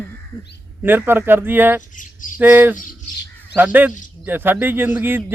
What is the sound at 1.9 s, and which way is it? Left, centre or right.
Speech, left.